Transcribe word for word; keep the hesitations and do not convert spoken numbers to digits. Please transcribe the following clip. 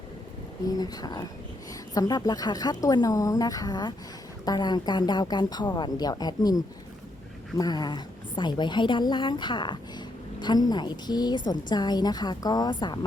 นี่นะคะ สำหรับราคาค่าตัวน้องนะคะ ตารางการดาวน์การผ่อนเดี๋ยวแอดมิน มาใส่ไว้ให้ด้านล่างค่ะ ท่านไหนที่สนใจนะคะก็สามารถ